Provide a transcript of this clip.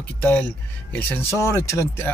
Quitar el sensor, echar